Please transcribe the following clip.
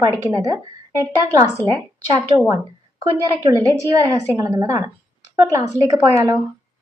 പഠിക്കുന്നത് എട്ടാം ക്ലാസ്സിലെ ചാപ്റ്റർ 1 കുഞ്ഞറയ്ക്കുള്ളിലെ ജീവരഹസ്യങ്ങൾ എന്നുള്ളതാണ്. അപ്പോൾ ക്ലാസ്സിലേക്ക് പോയാലോ?